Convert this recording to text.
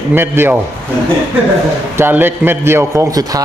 เม็ดเดียว จานเล็กเม็ดเดียวโค้งสุดท้าย